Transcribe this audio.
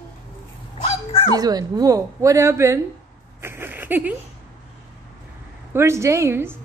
This one. Whoa, what happened? Where's James?